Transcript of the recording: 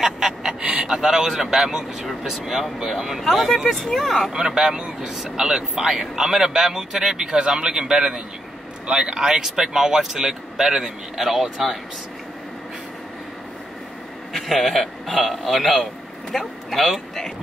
I thought I was in a bad mood because you were pissing me off, but I'm in a bad mood. How was I pissing you off? I'm in a bad mood because I look fire. I'm in a bad mood today because I'm looking better than you. I expect my wife to look better than me at all times. Oh no. Nope. No?